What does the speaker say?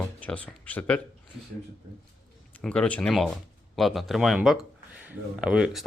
Часу? 65? 75. Ну, короче, немало. Ладно, тримаємо бак, Давай. А ви.